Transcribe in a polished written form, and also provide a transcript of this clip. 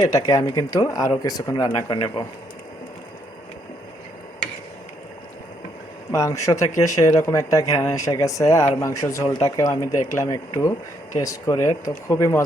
এটাকে আমি কিন্তু আরও কিছুক্ষণ রান্না করে নেব। মাংস থেকে সেরকম একটা ঘ্রাণ এসে গেছে, আর মাংস ঝোলটাকেও আমি দেখলাম একটু টেস্ট করে, তো খুবই মজা।